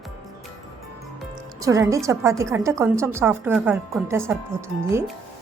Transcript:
చూడండి, చపాతీ కంటే కొంచెం సాఫ్ట్గా కలుపుకుంటే సరిపోతుంది.